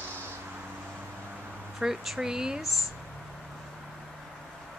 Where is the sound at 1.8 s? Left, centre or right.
Centre.